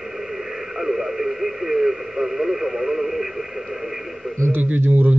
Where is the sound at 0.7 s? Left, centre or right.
Centre.